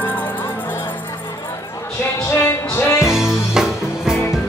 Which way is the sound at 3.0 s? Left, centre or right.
Centre.